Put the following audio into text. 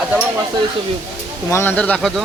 आता पण मस्त दिसतो व्ह्यू. तुम्हाला नंतर दाखवतो.